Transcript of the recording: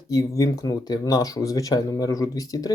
І ввімкнути в нашу звичайну мережу 203.